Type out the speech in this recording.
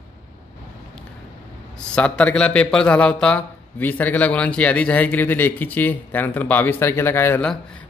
7 तारखेला पेपर झाला होता. 20 तारखेला गुणांची यादी जाहीर केली होती लेखीची. त्यानंतर 22 तारखेला काय झालं?